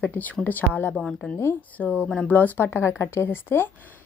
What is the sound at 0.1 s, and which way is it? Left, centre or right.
A woman's voice, left.